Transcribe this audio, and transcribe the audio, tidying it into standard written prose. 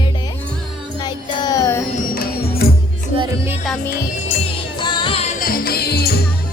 आहे, नाहीतर गरमीत आम्ही.